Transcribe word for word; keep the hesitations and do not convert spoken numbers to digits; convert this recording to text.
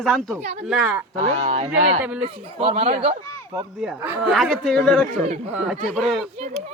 জানতো? না। তাহলে? আমি লইছি। কর মারামারি কর। পপ দিয়া আগে থেকে রাখছো। আচ্ছা, এরপরে।